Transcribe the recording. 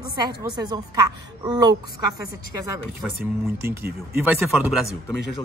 Certo, vocês vão ficar loucos com a festa de casamento. Porque vai ser muito incrível. E vai ser fora do Brasil. Também já joguei.